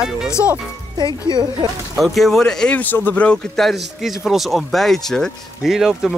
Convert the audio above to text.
Top, thank you. Oké, we worden eventjes onderbroken tijdens het kiezen van ons ontbijtje. Hier loopt een